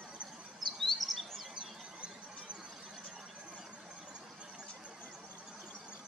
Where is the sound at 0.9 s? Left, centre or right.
Centre.